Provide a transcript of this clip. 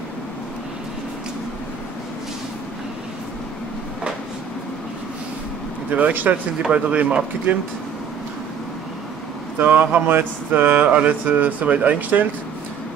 In der Werkstatt sind die Batterien immer abgeklemmt. Da haben wir jetzt alles soweit eingestellt.